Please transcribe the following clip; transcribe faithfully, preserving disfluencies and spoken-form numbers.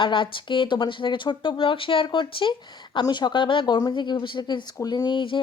আর আজকে তোমাদের সাথে একটা ছোট্ট ব্লগ শেয়ার করছি। আমি সকালবেলা গরমের দিকে কীভাবে ছেলেকে স্কুলে নিয়ে যাই।